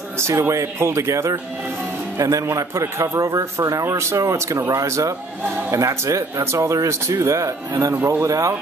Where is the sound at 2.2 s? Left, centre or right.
Right.